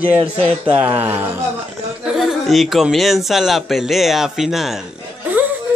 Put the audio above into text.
Z. Y comienza la pelea final.